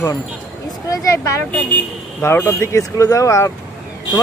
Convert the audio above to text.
স্কুলে যাই 12টার দিকে। 12টার দিকে স্কুলে যাও। আর?